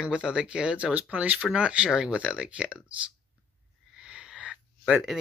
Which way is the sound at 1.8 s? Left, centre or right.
Centre.